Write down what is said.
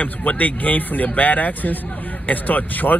What they gain from their bad actions and start charging.